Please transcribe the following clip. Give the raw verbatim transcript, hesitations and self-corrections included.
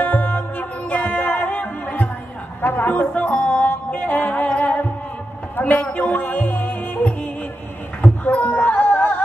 งยิ้มแย้ม ดูสองแก้ม แม่ยุ้ย